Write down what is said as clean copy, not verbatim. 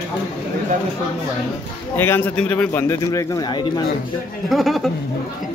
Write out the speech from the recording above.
एक आन्सर तिमीले पनि भनिदियो, तिम्रो एकदम हाई डिमान्ड।